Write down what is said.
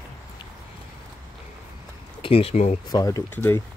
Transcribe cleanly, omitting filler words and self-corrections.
Kingsmill Viaduct today.